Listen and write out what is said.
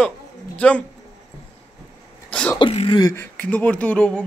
Jump. Array కింద పడుతూ.